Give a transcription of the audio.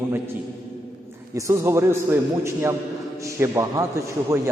Повноті. Ісус говорив своїм учням ще багато чого.